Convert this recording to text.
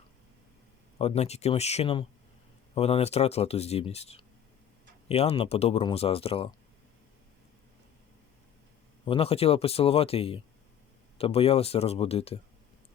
Однак якимось чином вона не втратила ту здібність. І Анна по-доброму заздрила. Вона хотіла поцілувати її, та боялася розбудити.